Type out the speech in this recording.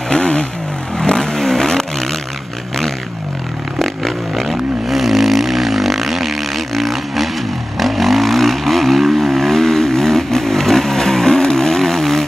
(no speech)